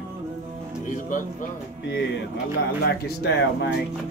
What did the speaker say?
He's a bunch of fun. Yeah, I like his style, man.